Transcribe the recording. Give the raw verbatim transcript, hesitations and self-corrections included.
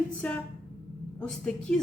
Ось такі.